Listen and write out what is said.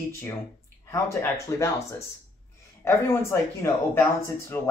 Teach you how to actually balance this. Everyone's like, you know, oh, balance it to the